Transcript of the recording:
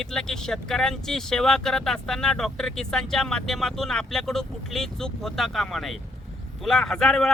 सांगितलं की शेतकऱ्यांची सेवा करत असताना डॉक्टर किसानच्या माध्यमातून आपल्याकडून कुठलीही चूक होता कामा नये. तुला हजार वेळा.